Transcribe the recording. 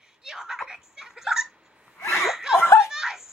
You are accepted. Come with us.